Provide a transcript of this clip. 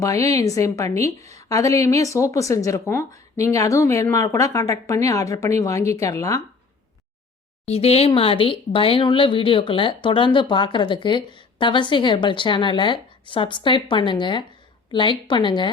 Bio enzyme பண்ணி அதுலேயுமே soap செஞ்சுருக்கோம். நீங்கள் அதுவும் வேணுமா கூட கான்டாக்ட் பண்ணி ஆர்டர் பண்ணி வாங்கிக்கிறலாம். இதே மாதிரி பயனுள்ள வீடியோக்களை தொடர்ந்து பார்க்குறதுக்கு தவசி ஹெர்பல் சேனலை சப்ஸ்கிரைப் பண்ணுங்கள், லைக் பண்ணுங்கள்.